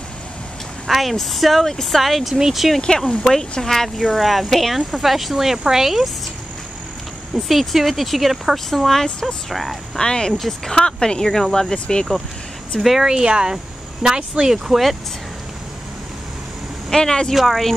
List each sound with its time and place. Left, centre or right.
0.8 s speech: centre
2.8 s speech: centre
7.3 s speech: centre
9.9 s speech: centre
10.3 s speech: centre
10.7 s speech: centre
12.8 s speech: centre
13.1 s speech: centre
16.9 s speech: centre